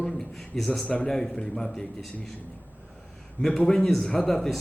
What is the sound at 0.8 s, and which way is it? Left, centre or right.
Speech, left.